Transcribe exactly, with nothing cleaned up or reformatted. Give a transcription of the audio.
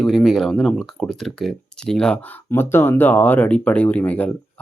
உரிமைகளை வந்து நம்மளுக்கு கொடுத்துருக்கு, சரிங்களா? மொத்தம் வந்து ஆறு அடிப்படை உரிமைகள்.